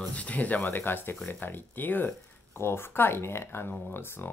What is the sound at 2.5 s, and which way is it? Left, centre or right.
Speech, left.